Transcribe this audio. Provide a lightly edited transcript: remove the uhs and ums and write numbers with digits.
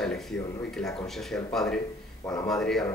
Elección, ¿no? Y que le aconseje al padre o a la madre a la